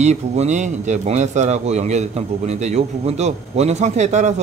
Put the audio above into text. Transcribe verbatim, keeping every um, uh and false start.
이 부분이 이제 멍에살하고 연결됐던 부분인데, 이 부분도 원형 상태에 따라서.